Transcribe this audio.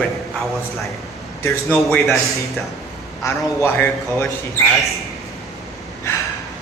I was like, there's no way that's Zita. I don't know what hair color she has.